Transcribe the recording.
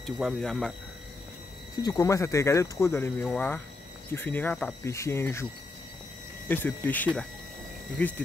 Tu vois mal. Si tu commences à te regarder trop dans le miroir, tu finiras par pécher un jour. Et ce péché-là risque de